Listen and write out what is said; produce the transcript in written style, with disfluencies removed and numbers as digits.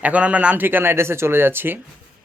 এখন আমরা নাম ঠিকানা অ্যাড্রেসে চলে যাচ্ছি।